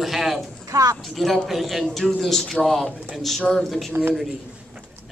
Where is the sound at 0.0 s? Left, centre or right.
Centre.